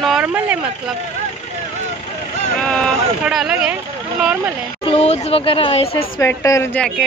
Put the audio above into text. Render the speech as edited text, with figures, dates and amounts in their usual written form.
Normal है, मतलब थोड़ा अलग है, नॉर्मल है। क्लोथ्स वगैरह ऐसे स्वेटर, जैकेट।